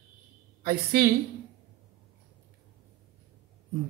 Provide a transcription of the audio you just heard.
I see.